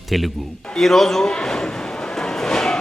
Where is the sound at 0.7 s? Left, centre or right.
Centre.